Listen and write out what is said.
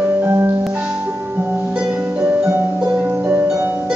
(no speech)